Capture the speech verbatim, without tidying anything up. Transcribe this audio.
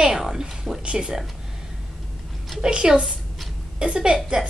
Down, which is um, which is, is a bit that.